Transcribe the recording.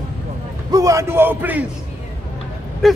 We want to do what we please. This